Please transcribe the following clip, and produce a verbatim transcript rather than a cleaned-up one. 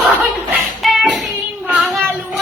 তিন ভাঙালু।